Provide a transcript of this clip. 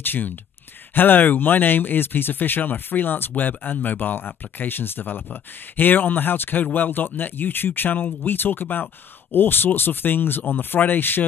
Tuned. Hello, my name is Peter Fisher. I'm a freelance web and mobile applications developer. Here on the howtocodewell.net YouTube channel, we talk about all sorts of things on the Friday show.